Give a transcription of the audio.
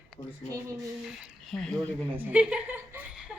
थोडंसं एवढी बी नाही सांगितलं.